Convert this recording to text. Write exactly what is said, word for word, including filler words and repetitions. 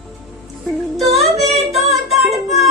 तू भी तो तड़पा।